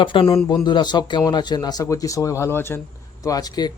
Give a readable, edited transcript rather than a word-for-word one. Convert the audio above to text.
Afternoon বন্ধুরা, সব কেমন আছেন? আশা করছি সবাই ভালো আছেন। তো আজকে